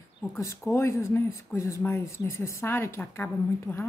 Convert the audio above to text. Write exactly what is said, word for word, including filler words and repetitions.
Poucas coisas, né? As coisas mais necessárias, que acabam muito rápido.